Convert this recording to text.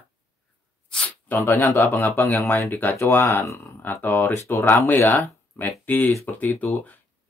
Contohnya untuk abang-abang yang main di Gacoan atau resto rame ya, McD seperti itu.